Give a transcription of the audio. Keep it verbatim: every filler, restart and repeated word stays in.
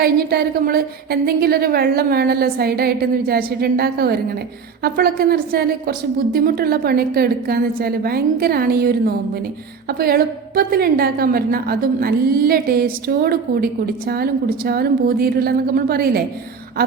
കഴിഞ്ഞിട്ടായിരിക്കും നമ്മൾ എന്തെങ്കിലും ഒരു വെള്ളം വേണമല്ലോ സൈഡായിട്ടെന്ന് വിചാരിച്ചിട്ട് ഉണ്ടാക്കാൻ ഒരുങ്ങണേ. അപ്പോഴൊക്കെ എന്ന് വെച്ചാൽ കുറച്ച് ബുദ്ധിമുട്ടുള്ള പണിയൊക്കെ എടുക്കുകയെന്ന് വെച്ചാൽ ഭയങ്കരമാണ് ഈ ഒരു നോമ്പിന്. അപ്പോൾ എളുപ്പത്തിൽ ഉണ്ടാക്കാൻ പറ്റുന്ന, അതും നല്ല ടേസ്റ്റോട് കൂടി കുടിച്ചാലും കുടിച്ചാലും പോതീരില്ല എന്നൊക്കെ നമ്മൾ പറയില്ലേ.